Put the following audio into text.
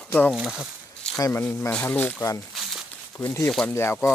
ร่องนะครับ ให้มันมาทะลุกัน พื้นที่ความยาวก็